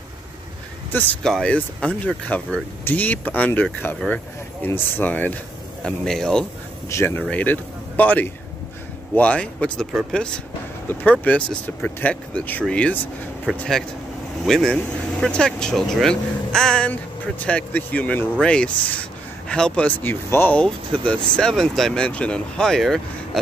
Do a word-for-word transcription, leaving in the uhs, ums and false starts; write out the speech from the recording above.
Disguised undercover, deep undercover, inside a male-generated body. Why? What's the purpose? The purpose is to protect the trees, protect women, protect children, and protect the human race. Help us evolve to the seventh dimension and higher.